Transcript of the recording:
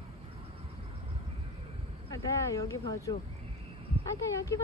바다야, 여기 봐줘. 바다 여기.